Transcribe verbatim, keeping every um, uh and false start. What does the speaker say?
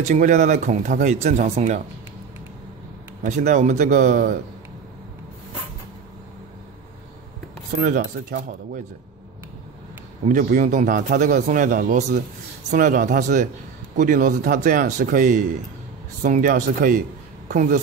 经过料带的孔，它可以正常送料。那现在我们这个送料爪是调好的位置，我们就不用动它。它这个送料爪螺丝，送料爪它是固定螺丝，它这样是可以松掉，是可以控制。